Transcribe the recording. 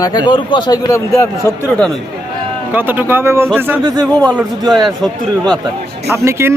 একটা গরু কষাই করে দেখ 70টা নই। কতটুকু হবে বলতেছেন? 70 কেজি ভালো যদি হয় 70-এর মাথা। আপনি কিনবেন?